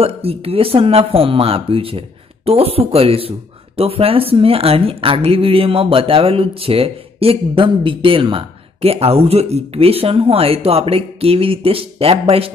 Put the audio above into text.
ઇક્વેશનના ફોર્મમાં આપ્યું છે તો શું કરીશું? તો ફ્રેન્ડ્સ, મેં આની આગલી વિડીયોમાં બતાવેલું જ છે એકદમ ડિટેલમાં કે આવું જો ઇક્વેશન હોય તો આપણે કેવી રીતે સ્ટેપ બાય